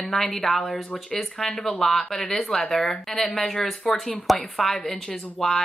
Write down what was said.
$90, which is kind of a lot, but it is leather and it measures 14.5 inches wide.